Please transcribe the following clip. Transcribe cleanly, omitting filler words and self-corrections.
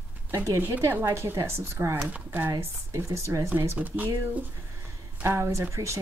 Again, hit that like, hit that subscribe, guys, if this resonates with you. I always appreciate.